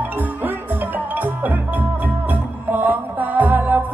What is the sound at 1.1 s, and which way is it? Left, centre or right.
Music, right.